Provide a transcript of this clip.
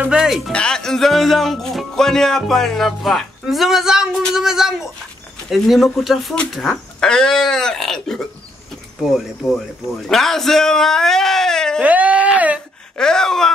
Bei. Mzee zangu kwani hapa napa. Mzee zangu, mzee zangu. Nimekutafuta. Pole pole pole. Nasema.